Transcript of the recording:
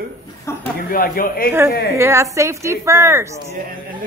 You can be like, yo, 8K. Yeah, safety first. Yeah, and